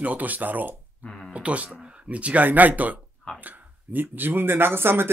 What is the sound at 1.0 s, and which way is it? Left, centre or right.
Speech, centre.